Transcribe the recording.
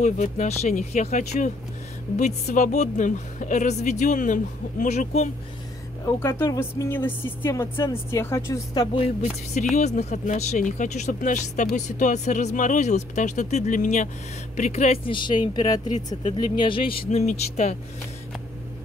В отношениях. Я хочу быть свободным, разведенным мужиком, у которого сменилась система ценностей. Я хочу с тобой быть в серьезных отношениях. Хочу, чтобы наша с тобой ситуация разморозилась, потому что ты для меня прекраснейшая императрица, ты для меня женщина-мечта.